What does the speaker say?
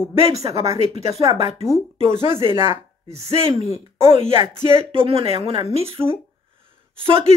Kobebisaka bareputation ya bato. Tozozela zemi oyo ye atie, tomona yango na misu. Soki.